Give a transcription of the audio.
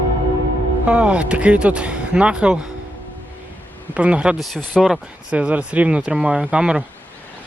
Такий тут нахил, напевно, градусів 40. Це я зараз рівно тримаю камеру.